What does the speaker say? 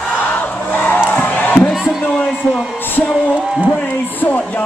Make some noise for Cheryl Rae Salt, y'all.